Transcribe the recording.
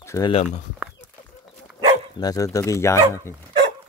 出来了吗？那时候都给你压上去。